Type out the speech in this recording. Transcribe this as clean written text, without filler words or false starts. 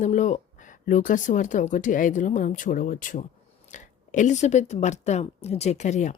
లూకా సువార్త 1:5లో మనం చూడవచ్చు. ఎలిజబెత్ భర్త జెకర్యా.